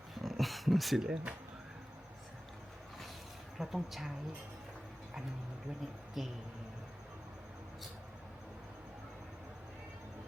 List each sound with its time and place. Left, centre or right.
0.1 s a sound: centre
1.0 s speech: centre
3.6 s a woman's voice: centre
6.2 s a woman's voice: centre